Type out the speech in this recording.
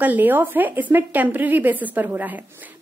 Lay off है इसमें temporary basis पर हो रहा है।